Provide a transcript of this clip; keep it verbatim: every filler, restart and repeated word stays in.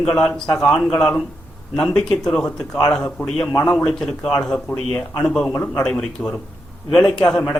பெண்களால் சக ஆண்களாலும் நம்பிக்கை துரோகத்துக்கு ஆளாகக்கூடிய, மன உளைச்சலுக்கு ஆளாகக்கூடிய அனுபவங்களும் நடைமுறைக்கு வரும். வேலைக்காக.